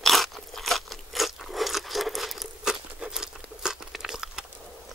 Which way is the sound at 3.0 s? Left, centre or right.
Centre.